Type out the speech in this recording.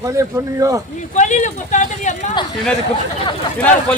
கொலை பண்ணுவியோ? நீ கொல்லியில குத்தாதடி அம்மா. என்னது? என்னது?